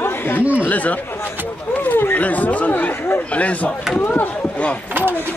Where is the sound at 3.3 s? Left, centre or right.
Left.